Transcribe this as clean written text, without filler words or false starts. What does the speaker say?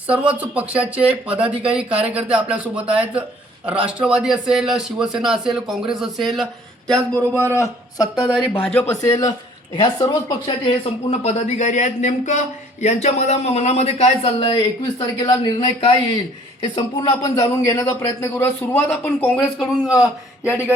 सर्वच पक्षाचे पदाधिकारी, कार्यकर्ते आपल्यासोबत आहेत. राष्ट्रवादी असेल, शिवसेना असेल, काँग्रेस असेल, त्याचबरोबर सत्ताधारी भाजप असेल, ह्या सर्वच पक्षाचे हे संपूर्ण पदाधिकारी आहेत. नेमकं यांच्या मनामध्ये काय चाललं आहे, 21 तारखेला निर्णय काय येईल, हे संपूर्ण आपण जाणून घेण्याचा प्रयत्न करूया. सुरुवात आपण काँग्रेसकडून या ठिकाणी.